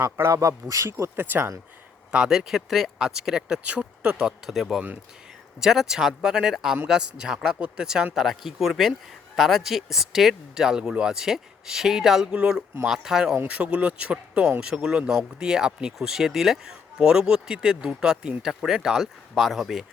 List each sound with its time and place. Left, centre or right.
0.0 s speech: right
0.3 s speech: right
1.1 s speech: right
2.1 s speech: centre
4.4 s speech: centre